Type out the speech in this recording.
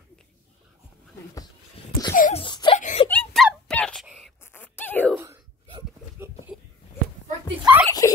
Thanks. You dumb bitch! Fuck you! Fuck.